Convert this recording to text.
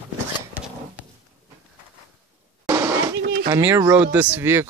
Amir rode this vehicle.